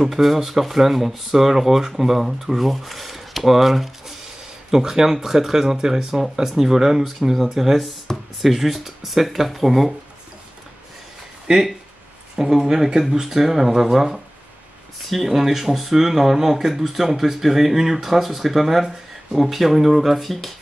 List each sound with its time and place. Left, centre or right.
0.1 s speech: centre
4.6 s speech: centre
12.4 s speech: centre
15.2 s speech: centre